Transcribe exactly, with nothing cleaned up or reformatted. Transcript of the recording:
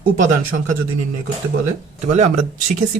উপাদান সংখ্যা যদি নির্ণয় করতে বলে বলে আমরা শিখেছি।